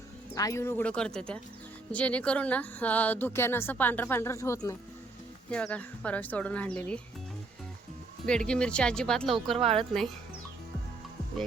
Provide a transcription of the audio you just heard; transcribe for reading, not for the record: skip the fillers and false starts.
आयून उघडं करते त्या, जेणेकरून ना धुक्यानं असं पांढरं पांढरं होत नाही. हे बघा, परवा तोडून आणलेली बेडगी मिरची अजिबात लवकर वाळत नाही.